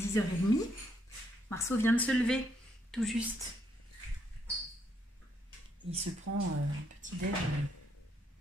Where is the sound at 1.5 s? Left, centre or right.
Centre.